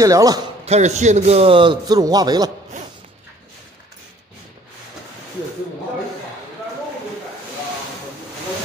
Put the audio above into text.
卸粮了，开始卸那个自动化肥了。卸自动化肥。